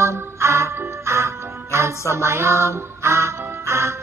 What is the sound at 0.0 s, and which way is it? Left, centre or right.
Music, right.